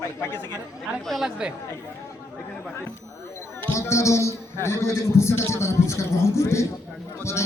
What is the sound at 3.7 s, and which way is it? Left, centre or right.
A man's voice, left.